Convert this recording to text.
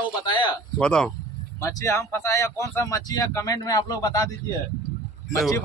वो बताया, बताओ। मच्छी हम फंसाया, कौन सा मच्छी है कमेंट में आप लोग बता दीजिए। मच्छी।